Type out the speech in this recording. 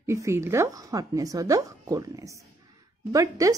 We feel the hotness or the coldness. But this